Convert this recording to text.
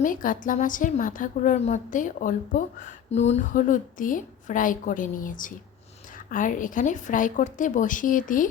আমি কাতলা মাছের মাথাগুলোর মধ্যে অল্প নুন হলুদ দিয়ে ফ্রাই করে নিয়েছি। আর এখানে ফ্রাই করতে বসিয়ে দিয়ে।